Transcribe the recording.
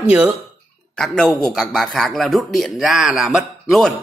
Nhớ các đầu của các bác khác là rút điện ra là mất luôn.